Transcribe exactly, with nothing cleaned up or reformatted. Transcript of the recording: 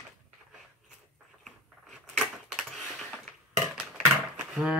All